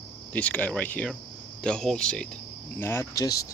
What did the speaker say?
This guy right here, the whole set, not just.